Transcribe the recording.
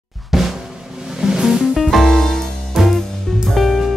(no speech)